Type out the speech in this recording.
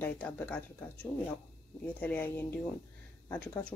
እንዳይጣበቅ አድርጋችሁ ያው የተለያየ እንዲሆን አድርጋችሁ።